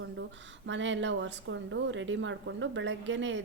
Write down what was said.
ಮನೆಯೆಲ್ಲ ಒರೆಸ್ಕೊಂಡು ರೆಡಿ ಮಾಡಿಕೊಂಡು ಬೆಳಗ್ಗೆನೇ.